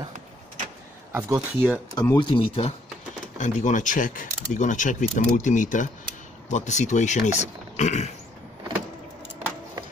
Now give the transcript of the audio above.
I've got here a multimeter, and we're gonna check with the multimeter what the situation is.